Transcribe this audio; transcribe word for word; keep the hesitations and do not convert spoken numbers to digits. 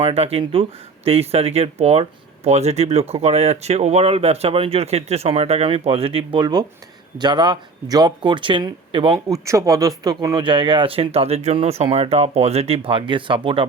সময়টা কিন্তু তেইশ তারিখের পর পজিটিভ লক্ষ্য করা যাচ্ছে। ওভারঅল ব্যবসা বাণিজ্যের ক্ষেত্রে সময়টাকে আমি পজিটিভ বলবো। যারা জব করছেন এবং উচ্চ পদস্থ কোনো জায়গায় আছেন, তাদের জন্য সময়টা পজিটিভ, ভাগ্যের সাপোর্ট।